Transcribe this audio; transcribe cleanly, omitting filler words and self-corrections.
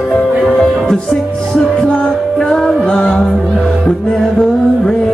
The 6 o'clock alarm would never ring.